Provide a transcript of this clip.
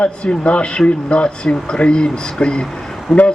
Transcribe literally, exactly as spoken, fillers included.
Нашої нації української. У нас.